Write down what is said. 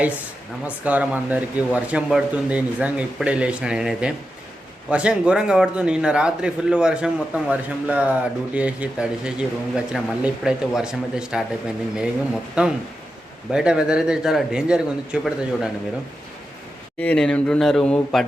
Guys నమస్కారం అందరికీ. వర్షం పడుతుంది నిజంగా, ఇప్పుడే లేచిన నేనైతే. వర్షం ఘోరంగా పడుతుంది. నిన్న రాత్రి ఫుల్ వర్షం, మొత్తం వర్షంలో డ్యూటీ చేసి తడిసేసి రూమ్కి వచ్చిన. మళ్ళీ ఇప్పుడైతే వర్షం అయితే స్టార్ట్ అయిపోయింది. మేఘం మొత్తం బయట వెదర్ అయితే చాలా డేంజర్గా ఉంది. చూపెడతా చూడండి మీరు. నేను ఉంటున్న రూము.